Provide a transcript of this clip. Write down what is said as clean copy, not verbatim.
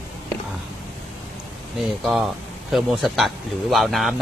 นี่ก็เทอร์โมสตัตหรือวาล์วน้ำ